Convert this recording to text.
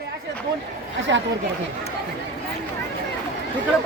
असे दोन असे हात वर करा थोडं. इकडं.